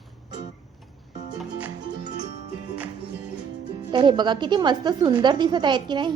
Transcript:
तर हे बघा किती मस्त सुंदर दिसत आहेत की नाही.